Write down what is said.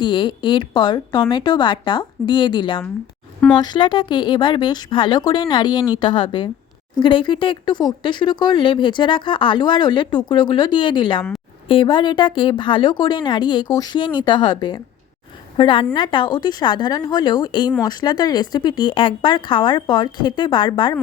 দিয়ে এরপর টমেটো বাটা দিয়ে দিলাম। মশলাটাকে এবার বেশ ভালো করে নাড়িয়ে নিতে হবে। গ্রেভিটা একটু ফুটতে শুরু করলে ভেজে রাখা আলু আর ওলের টুকরোগুলো দিয়ে দিলাম। এবার এটাকে ভালো করে নাড়িয়ে কষিয়ে নিতে হবে। রান্নাটা অতি সাধারণ হলেও এই মশলাদার রেসিপিটি একবার খাওয়ার পর খেতে বারবার।